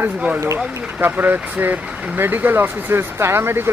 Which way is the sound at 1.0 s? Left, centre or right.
Right.